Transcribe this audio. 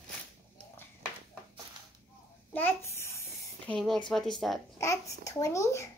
That's Okay, next, what is that? That's 20.